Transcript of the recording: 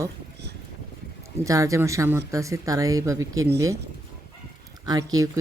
যার যেমন সামর্থ্য আছে তারা এইভাবে কিনবে। আর কেউ কেউ।